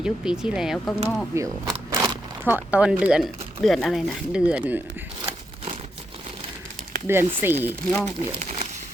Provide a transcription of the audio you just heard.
ยุปีที่แล้วก็งอกอยู่ เพราะตอนเดือนอะไรนะเดือน 4งอกอยู่